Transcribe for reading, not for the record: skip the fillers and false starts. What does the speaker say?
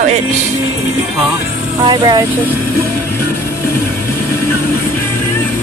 Itch. Huh? Eyebrow itches.